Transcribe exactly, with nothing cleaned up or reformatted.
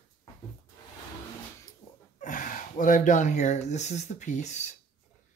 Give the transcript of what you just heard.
What I've done here, this is the piece.